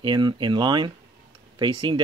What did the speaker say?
in line, facing